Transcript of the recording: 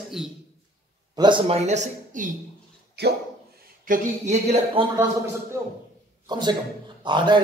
E, plus minus E। क्यों? क्योंकि एक इलेक्ट्रॉन तो ट्रांसफर कर सकते हो कम से कम, आधा।